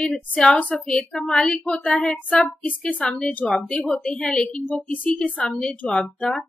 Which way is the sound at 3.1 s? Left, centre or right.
Centre.